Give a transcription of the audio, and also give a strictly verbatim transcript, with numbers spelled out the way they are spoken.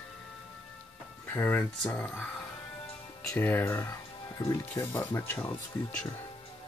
Parents uh, care. I really care about my child's future.